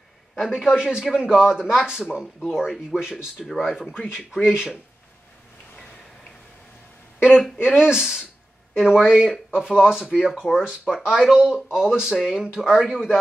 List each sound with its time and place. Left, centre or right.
0.7 s speech: centre
3.6 s speech: centre
7.2 s a sound: centre
7.6 s speech: centre
12.9 s a man's voice: centre